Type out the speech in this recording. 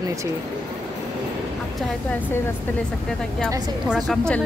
चाहिए। आप चाहे तो ऐसे रास्ते ले सकते हैं ताकि आप थोड़ा कम चलने।